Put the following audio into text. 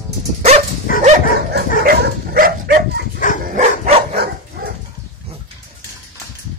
(no speech)